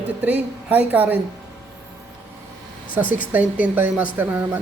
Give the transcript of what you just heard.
33, high current. Sa 619 tayo, master, na naman.